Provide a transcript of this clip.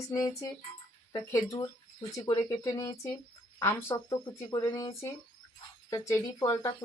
নিয়েছি, একটা খেজুর কুচি করে কেটে নিয়েছি, আমসত্ত্ব কুচি করে নিয়েছি, একটা চেরি ফলটা।